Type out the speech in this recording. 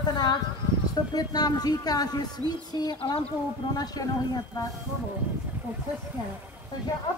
19, 105 nám říká, že svící a lampou pro naše nohy je tvé slovo po cestě. Takže.